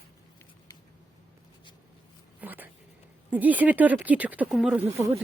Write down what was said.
Вот. Надіюся, ви теж птічок в таку морозну погоду.